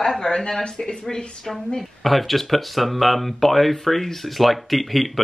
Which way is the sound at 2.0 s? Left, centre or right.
Centre.